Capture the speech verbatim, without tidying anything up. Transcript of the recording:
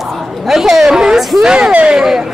Okay, and who's here?